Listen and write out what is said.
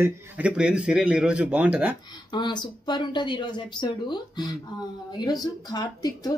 అయితే ఇప్పుడు ఏంది సీరియల్ ఈ రోజు బాగుంటుందా? సూపర్ ఉంటది ఈ రోజు ఎపిసోడ్. ఈరోజు కార్తిక్ తో.